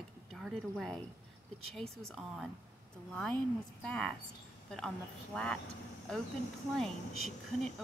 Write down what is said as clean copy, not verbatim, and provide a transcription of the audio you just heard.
Darted away. The chase was on. The lion was fast, but on the flat, open plain she couldn't.